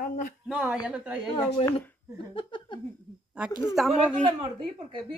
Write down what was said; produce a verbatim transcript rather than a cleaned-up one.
No, ya lo trae ella. Ah, bueno. Aquí estamos. Por eso le mordí, porque vi.